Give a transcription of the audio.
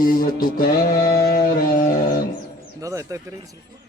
Tukaram. ದಾದಾ, ಎತ್ತ.